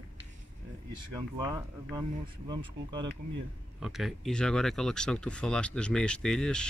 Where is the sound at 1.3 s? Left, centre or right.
Centre.